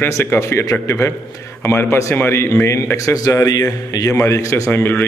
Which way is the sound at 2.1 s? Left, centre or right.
Left.